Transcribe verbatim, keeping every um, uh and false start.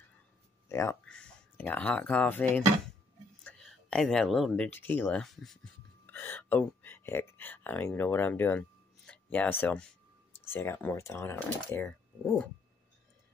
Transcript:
Yeah, I got hot coffee. I even had a little bit of tequila. Oh, heck, I don't even know what I'm doing. Yeah, so, see, I got more thought out right there. Ooh.